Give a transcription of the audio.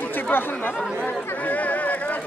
চেপে আসেন না।